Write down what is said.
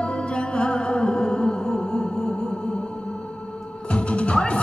장하고.